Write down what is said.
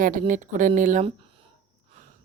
Marinate করে নিলাম।